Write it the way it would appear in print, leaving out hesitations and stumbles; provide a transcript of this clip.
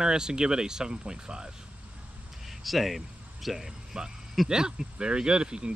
Generous and give it a 7.5. Same. But yeah, very good. If you can